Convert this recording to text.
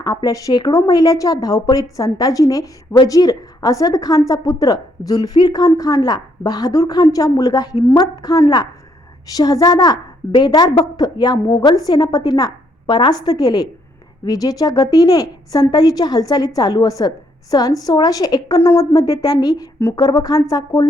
आपल्या शेकडो मैलाच्या धावपळीत संताजीने वजीर असद खानचा पुत्र जुल्फिकार खानला, बहादूर खानचा मुलगा हिम्मत खानला, शहजादा बेदार बख्त या मोगल सेनापतींना परास्त केले. विजेच्या गतीने संताजीच्या हालचाली चालू असत. सन 1689मध्ये त्यांनी मुकर्रबखानचा कोल्हापूर.